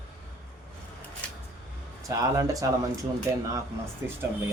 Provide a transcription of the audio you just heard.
చాలా అంటే చాలా మంచిగా ఉంటాయి, నాకు మస్తు ఇష్టం.